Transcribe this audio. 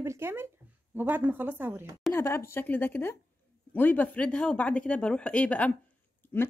بالكامل، وبعد ما اخلصها هوريها لها بقى بالشكل ده كده، وبفردها. وبعد كده بروح إيه بقى.